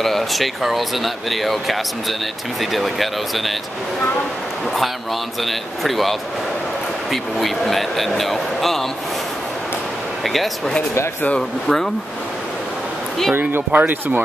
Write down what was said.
Shay Carl's in that video, Kasim's in it, Timothy DeLaGhetto's in it, Chaim Ron's in it. Pretty wild. People we've met and know. I guess we're headed back to the room. Yeah. We're gonna go party some more.